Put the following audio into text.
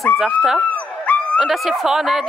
Sachter. Und das hier vorne,